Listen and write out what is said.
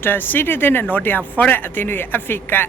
City အသင်းနဲ့ Nottingham Forest အသင်းတို့ရဲ့ FA Cup